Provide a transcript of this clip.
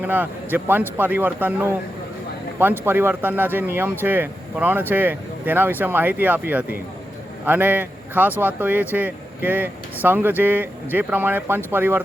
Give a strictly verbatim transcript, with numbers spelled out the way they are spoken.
ના જે પંચ પરિવર્તનનું પંચ પરિવર્તનના જે નિયમ છે, પ્રણ છે, તેના વિશે માહિતી આપી હતી. અને ખાસ વાત તો એ છે કે સંઘ જે જે પ્રમાણે પંચ પરિવર્તન.